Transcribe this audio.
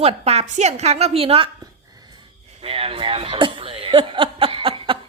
วดปราบเซียนคักเนาะพี่เนาะ แม่นแม่นสรุปเลย